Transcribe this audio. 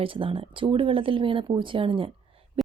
കഴിച്ചതാണ്. ചൂടുവെള്ളത്തിൽ വീണ പൂച്ചയാണ് ഞാൻ.